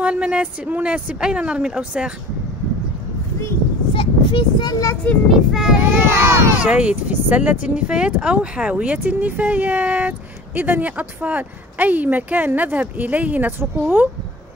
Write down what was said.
المناسب؟ أين نرمي الأوساخ؟ في سلة النفايات. جيد، في سلة النفايات أو حاوية النفايات. إذا يا أطفال، أي مكان نذهب إليه نتركه؟